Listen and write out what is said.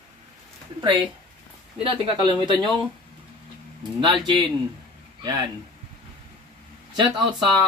Siyempre, hindi natin kakalimutan yung Nalgene. Yan. Shout out sa